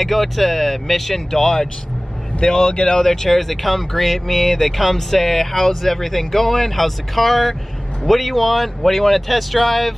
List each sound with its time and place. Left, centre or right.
0.0 s speech: centre
1.3 s speech: centre
3.0 s speech: centre